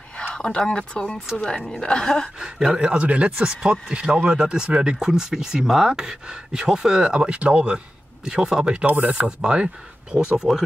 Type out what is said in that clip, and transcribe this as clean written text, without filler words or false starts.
Ja, und angezogen zu sein wieder. Ja, also der letzte Spot, ich glaube, das ist wieder die Kunst, wie ich sie mag. Ich hoffe, aber ich glaube. Ich hoffe, aber ich glaube, da ist was bei. Prost auf euch.